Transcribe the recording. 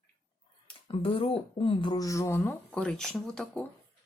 Беру умбру жону, коричневу таку.